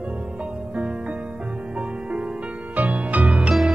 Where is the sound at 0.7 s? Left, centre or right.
Right.